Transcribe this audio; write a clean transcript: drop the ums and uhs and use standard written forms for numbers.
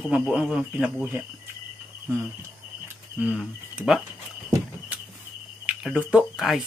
Kumabuang ko kinabuhi. Diba? Luto kay.